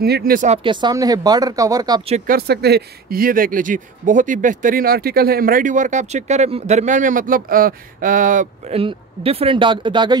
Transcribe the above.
Neatness आपके सामने है, बॉर्डर का वर्क आप चेक कर सकते हैं। ये देख लीजिए, बहुत ही बेहतरीन आर्टिकल है। एम्ब्रॉयडरी वर्क आप चेक करें, दरमियान में मतलब डिफरेंट धागा।